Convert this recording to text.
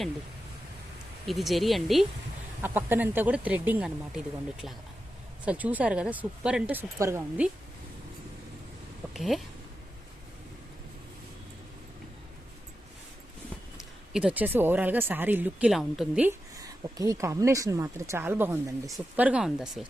అండి. ఇది జరీ అండి. ఆ పక్కనంతా కూడా థ్రెడ్డింగ్ అనమాట. ఇదిగోండి ఇట్లాగా. అసలు చూసారు కదా, సూపర్ అంటే సూపర్గా ఉంది. ఓకే, ఇది వచ్చేసి ఓవరాల్గా శారీ లుక్ ఇలా ఉంటుంది. ఓకే, ఈ కాంబినేషన్ మాత్రం చాలా బాగుందండి, సూపర్గా ఉంది అసలు.